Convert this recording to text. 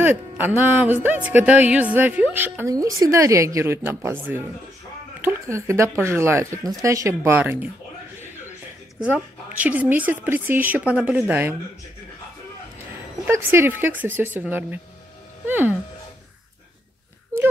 Она, вы знаете, когда ее зовешь, она не всегда реагирует на позывы. Только когда пожелает. Вот настоящая барыня. Сказал, через месяц прийти еще понаблюдаем. Вот так все рефлексы, все в норме.